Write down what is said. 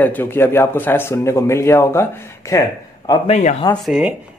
जो कि अभी आपको शायद सुनने को मिल गया होगा। खैर, अब मैं यहाँ से